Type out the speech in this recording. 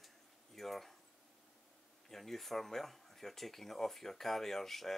Your new firmware, if you're taking it off your carrier's